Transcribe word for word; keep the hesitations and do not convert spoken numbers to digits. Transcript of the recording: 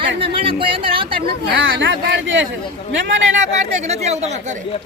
માણસ કોઈ અંદર આવતા જ નથી. હા, ના પાડી દે છે. મહેમાને ના પાડી દે કે નથી આવું તમારે ઘરે.